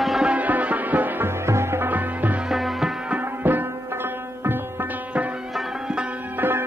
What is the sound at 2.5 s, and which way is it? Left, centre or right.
Music, centre.